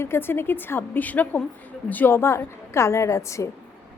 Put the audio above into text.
কাছে নাকি 26 রকম জবার কালার আছে।